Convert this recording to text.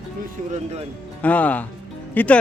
तुळशी वृंदावन. हां, इथं.